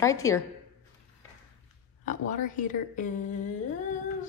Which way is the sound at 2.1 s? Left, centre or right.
Left.